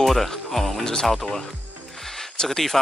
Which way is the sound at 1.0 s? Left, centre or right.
Centre.